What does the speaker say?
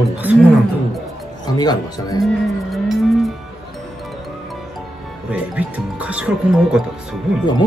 あ、そうなんだ。深みがありましたね。これエビって昔からこんな多かったらすごいな。も